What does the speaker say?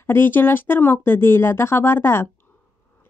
rejalashtirmoqda, deyiladi xabarda.